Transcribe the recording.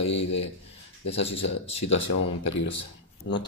De esa situación peligrosa.